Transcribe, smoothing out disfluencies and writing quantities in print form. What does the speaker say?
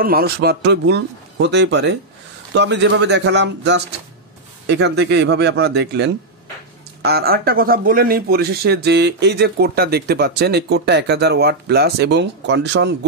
মানুষ মাত্রই ভুল হতেই পারে। তো আমি যেভাবে দেখালাম জাস্ট এখান থেকে এভাবে আপনারা দেখলেন। আর আরেকটা কথা বলে নিই পরিশেষে, যে এই যে কোডটা দেখতে পাচ্ছেন, এই কোডটা 1000 ওয়াট প্লাস এবং কন্ডিশন।